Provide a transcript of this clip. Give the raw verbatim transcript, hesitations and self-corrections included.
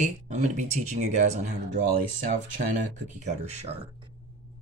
I'm going to be teaching you guys on how to draw a South China cookie cutter shark.